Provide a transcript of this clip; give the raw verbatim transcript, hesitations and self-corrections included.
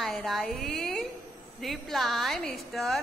I write? Reply Mister.